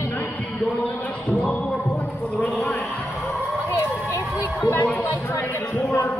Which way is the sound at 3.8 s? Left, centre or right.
Left.